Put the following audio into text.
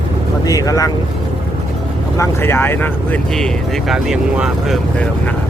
ตอนนี้กำลังขยายนะพื้นที่ในการเลี้ยงงัวเพิ่มเติมนะครับ